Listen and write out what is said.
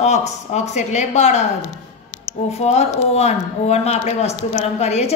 Ox, ox એટલે બળદ. ઓ four oven, ઓવનમાં આપણે વસ્તુ ગરમ કરીએ છીએ.